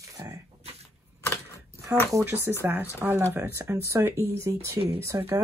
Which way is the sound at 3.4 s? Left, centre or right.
Right.